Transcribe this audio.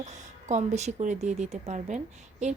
কম বেশি করে দিয়ে দিতে পারবেন।